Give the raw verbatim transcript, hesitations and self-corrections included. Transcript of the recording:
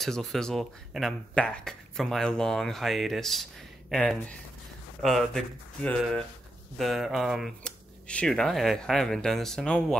Tizzle Fizzle, and I'm back from my long hiatus. And uh, the the the um shoot, I I haven't done this in a while.